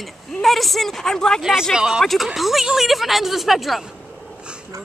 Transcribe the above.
Medicine and black magic are two completely different ends of the spectrum.